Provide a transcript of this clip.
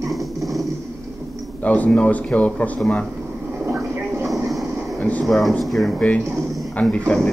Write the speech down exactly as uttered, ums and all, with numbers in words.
That was a nice kill across the map. And this is where I'm securing B and defending.